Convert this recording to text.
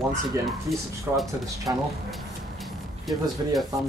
Once again, please subscribe to this channel. Give this video a thumbs